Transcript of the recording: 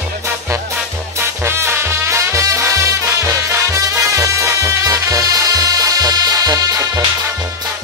(no speech)